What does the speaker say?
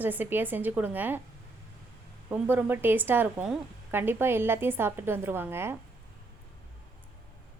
ரெசிப்பியாக செஞ்சு கொடுங்க. ரொம்ப ரொம்ப டேஸ்ட்டாக இருக்கும். கண்டிப்பாக எல்லாத்தையும் சாப்பிட்டுட்டு வந்துடுவாங்க.